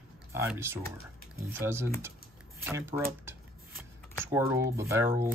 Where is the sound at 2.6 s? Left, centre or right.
Centre.